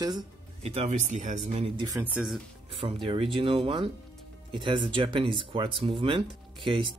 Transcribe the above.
It obviously has many differences from the original one. It has a Japanese quartz movement, cased.